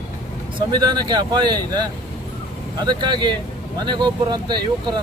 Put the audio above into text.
ಸಂವಿಧಾನಕ್ಕೆ ಅಪಾಯ ಇದೆ. ಅದಕ್ಕಾಗಿ ಮನೆಗೊಬ್ಬರಂತೆ ಯುವಕರ.